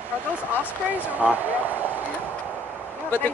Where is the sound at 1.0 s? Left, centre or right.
Right.